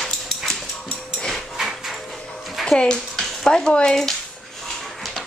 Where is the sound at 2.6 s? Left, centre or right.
Centre.